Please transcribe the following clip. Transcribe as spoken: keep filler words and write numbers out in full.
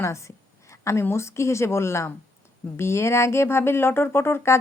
আছে। আমি মুচকি হেসে বললাম, বিয়ের আগে ভাবির লটর পটর কাজ।